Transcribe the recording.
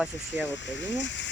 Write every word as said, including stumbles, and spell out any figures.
Бачив, що я в Україні.